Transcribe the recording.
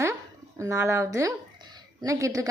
நாலாவது என்ன கேட்டிருக்காங்க?